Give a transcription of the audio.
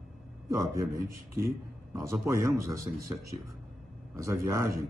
E, obviamente, que nós apoiamos essa iniciativa. Mas a viagem